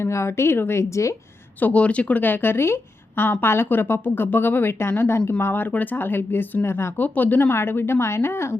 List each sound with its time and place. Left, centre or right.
0.0 s speech: left
1.6 s speech: centre; by 8.4 s left